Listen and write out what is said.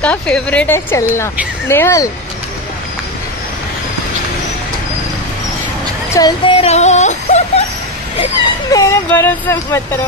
का फेवरेट है चलना। नेहल चलते रहो, मेरे भरोसे मत रहो।